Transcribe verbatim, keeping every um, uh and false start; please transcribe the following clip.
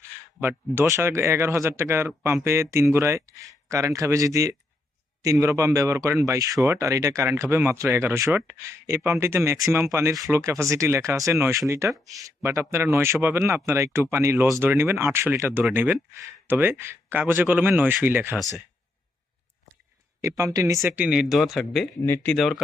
But দশ এগারো হাজার টাকার পাম্পে তিন গোড়ায় কারেন্ট খাবে, যদি তিন গোড়া পাম্প ব্যবহার করেন বাইশশো ওয়াট, আর এটা কারেন্ট খাবে মাত্র এগারোশো ওয়াট। এই পাম্পটিতে ম্যাক্সিমাম পানির ফ্লো ক্যাপাসিটি লেখা আছে নয়শো লিটার, বাট আপনারা নয়শো পাবেন না, আপনারা একটু পানি লস ধরে নেবেন, আটশো লিটার ধরে নেবেন। তবে কাগজে কলমে নয়শোই লেখা আছে। এই পাম্পটির নিচে একটি নেট দেওয়া থাকবে, নেটটি দেওয়ার।